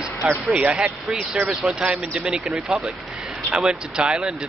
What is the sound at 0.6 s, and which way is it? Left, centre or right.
Speech, right.